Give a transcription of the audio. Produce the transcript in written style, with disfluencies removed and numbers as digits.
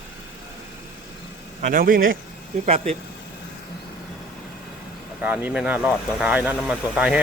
อ่าน้องวิ่งนี่วิ่ง80อาการนี้ไม่น่ารอดเฟืองท้ายนะน้ำมันเฟืองท้ายแห้ง